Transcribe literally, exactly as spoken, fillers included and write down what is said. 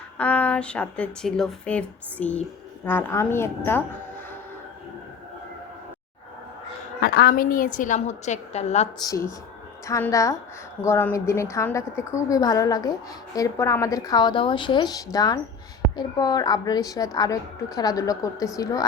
আর সাথে ছিল পেপসি। আর আমি একটা আর আমি নিয়েছিলাম হচ্ছে একটা লাচ্ছি। ঠান্ডা, গরমের দিনে ঠান্ডা খেতে খুবই ভালো লাগে। এরপর আমাদের খাওয়া দাওয়া শেষ, ডান। এরপর আবরার ইশরাত আরও একটু খেলাধুলা করতেছিল।